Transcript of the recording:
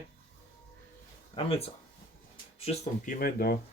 A my co? Przystąpimy do